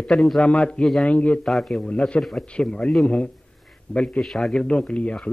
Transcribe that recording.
बेहतर इंतजाम किए जाएंगे ताकि वो न सिर्फ अच्छे मुअल्लिम हों बल्कि शागिर्दों के लिए।